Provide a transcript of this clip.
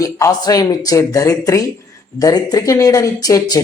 ఆశ్రయమిచ్చే ధరిత్రి, ధరిత్రికి నీడనిచ్చే.